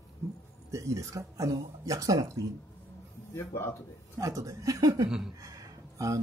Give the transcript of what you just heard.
でいいですか？訳さなくていい。訳は後で。後で。